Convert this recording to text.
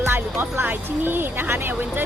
ไลน์หรือออฟไลน์ที่นี่นะคะใน Avenger.